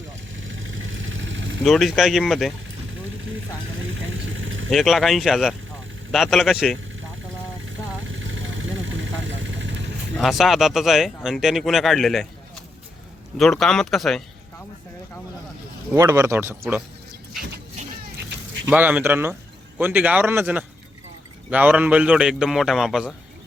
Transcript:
जोडीची काय किंमत आहे? जोडीची सांगायला 180. 1,80,000. दाताला कसे? दाताला 6, यानं कुणी काढला. हा सहा दाताचा आहे आणि त्यांनी कुण्या काढलेल्या आहे. जोड कामात कसा आहे? काम सगळे काम. वड भर थोडंसं पुढं. बघा मित्रांनो, कोणती गावरानच आहे ना? गावरान बैलजोड आहे, एकदम मोठ्या मापाचा.